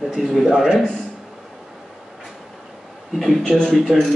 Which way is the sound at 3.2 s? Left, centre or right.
Centre.